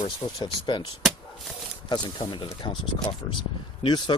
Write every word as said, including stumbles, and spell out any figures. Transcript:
Were supposed to have spent hasn't come into the council's coffers. News.